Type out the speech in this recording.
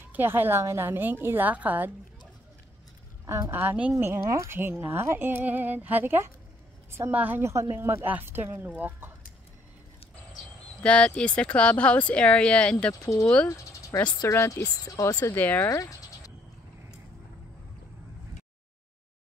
Kaya kailangan namin ilakad ang aming mga kinain. Halika, samahan niyo kaming mag-afternoon walk. That is the clubhouse area and the pool. Restaurant is also there.